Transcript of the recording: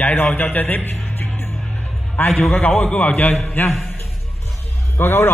Chạy rồi cho chơi tiếp. Ai chưa có gấu thì cứ vào chơi nha. Có gấu rồi.